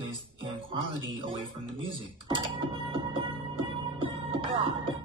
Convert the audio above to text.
And quality away from the music.